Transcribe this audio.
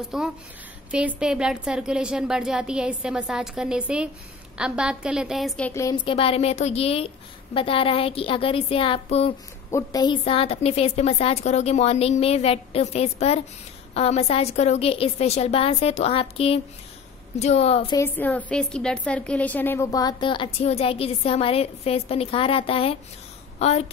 दोस्तों फेस पे blood circulation बढ़ जाती है इससे मसाज करने से। अब बात कर लेते हैं इसके क्लेम्स के बारे में। तो ये बता रहा है कि अगर इसे आप उठते ही साथ अपने फेस पे मसाज करोगे, मॉर्निंग में वेट फेस पर मसाज करोगे इस फेशियल बार से, तो आपके जो फेस की ब्लड सर्कुलेशन है वो बहुत अच्छी हो जाएगी, जिससे हमारे फेस पर निखार आता है। और।